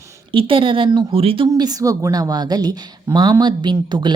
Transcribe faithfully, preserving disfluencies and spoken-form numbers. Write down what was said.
ಇತರರನ್ನು ಹುರಿದುಂಬಿಸುವ ಗುಣವಾಗಲಿ ಮಹಮ್ಮದ್ ಬಿನ್ ತುಘಲಕ್.